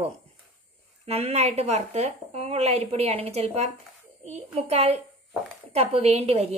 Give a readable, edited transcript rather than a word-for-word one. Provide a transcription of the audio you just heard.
നന്നായിട്ട് വറുത്ത് ഉള്ള അരിപ്പൊടിയാണെങ്കിൽ ചിലപ്പം ഈ 3/4 കപ്പ് വേണ്ടി വരിക.